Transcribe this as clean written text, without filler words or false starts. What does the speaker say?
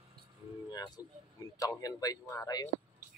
Nga suk mình chong hiên vây mà đây.